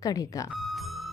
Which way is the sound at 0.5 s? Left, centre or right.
Centre.